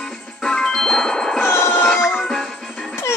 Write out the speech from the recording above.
Oh.